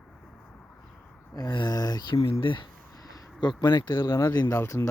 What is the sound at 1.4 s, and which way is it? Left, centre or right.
Speech, left.